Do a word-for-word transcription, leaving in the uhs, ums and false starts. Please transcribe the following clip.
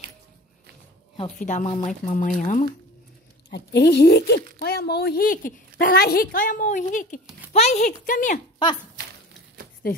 É o filho da mamãe que mamãe ama. Henrique! Olha, amor, Henrique! Pra lá, Henrique! Olha, amor, Henrique! Vai, Henrique, caminha! Passa!